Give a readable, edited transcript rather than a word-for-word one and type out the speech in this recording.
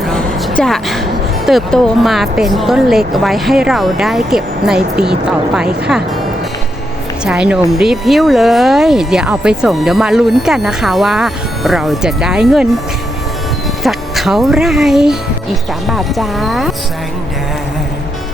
จะ เติบโตมาเป็นต้นเล็กไว้ให้เราได้เก็บในปีต่อไปค่ะ ชายหนุ่มรีบหิ้วเลย เดี๋ยวเอาไปส่งเดี๋ยวมาลุ้นกันนะคะว่าเราจะได้เงิน จากเท่าไหร่ อีก3 บาทจ้า แสงแดด